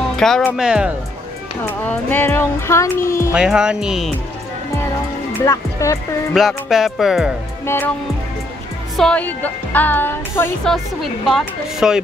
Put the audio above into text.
Caramel. Oo, merong honey. May honey. Merong black pepper. Black pepper. Merong soy sauce with butter. Soy.